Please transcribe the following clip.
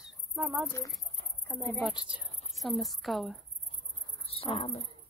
Mama, bierz kamerę. Zobaczcie, same skały. Same.